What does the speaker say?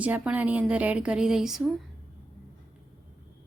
બીજા પણ આની અંદર એડ કરી દઈશું.